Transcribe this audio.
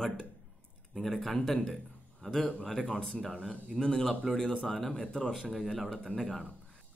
But നിങ്ങളുടെ content അത് വളരെ കോൺസ്റ്റൻ്റ് ആണ്. ഇന്ന് നിങ്ങൾ അപ്ലോഡ് ചെയ്ത സാധനം എത്ര വർഷം കഴിഞ്ഞാലും അവിടെ തന്നെ കാണും.